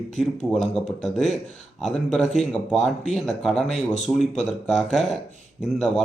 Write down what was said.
தீர்ப்பு வழங்கப்பட்டது. அதன் பிறகு எங்கள் பாட்டி அந்த கடனை வசூலிப்பதற்காக இந்த.